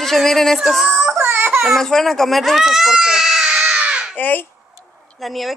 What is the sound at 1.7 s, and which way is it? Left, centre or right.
Speech, centre.